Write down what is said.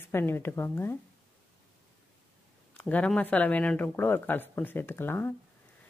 பண்ணி விட்டுக்கோங்க. கரம் மசாலா வேணுன்றவங்க கூட ஒரு 1/4 ஸ்பூன் சேர்த்துக்கலாம்.